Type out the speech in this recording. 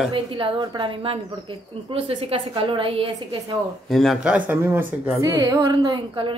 Un ventilador para mi mami, porque incluso ese que hace calor ahí, ese que hace ahora. En la casa mismo hace calor. Sí, es horrendo en calor.